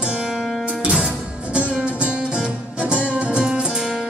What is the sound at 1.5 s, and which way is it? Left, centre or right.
Music, centre.